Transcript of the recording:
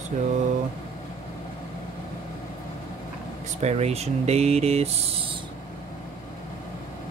So expiration date is